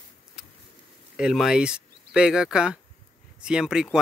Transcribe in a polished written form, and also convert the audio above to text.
El maíz pega acá siempre y cuando.